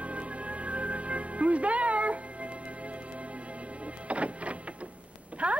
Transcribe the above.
Who's there?